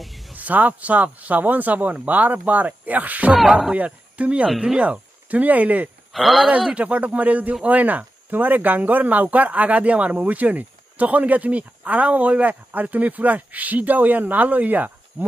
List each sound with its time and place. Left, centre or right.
0.0 s a sound: centre
0.3 s speech: right
6.1 s speech: centre
6.7 s speech: right